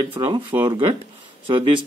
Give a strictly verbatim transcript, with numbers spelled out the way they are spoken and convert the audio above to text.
From foregut. So this